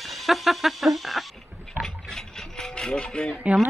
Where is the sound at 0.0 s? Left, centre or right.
Centre.